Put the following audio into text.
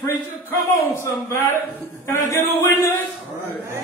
Preacher, come on, somebody. Can I get a witness? All right.